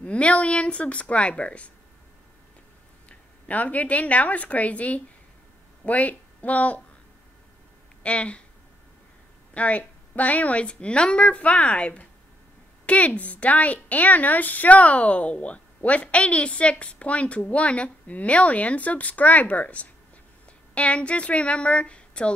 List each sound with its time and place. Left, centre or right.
0.0 s a woman's voice: left
3.1 s speech: left
8.0 s speech: left
9.5 s a woman's voice: left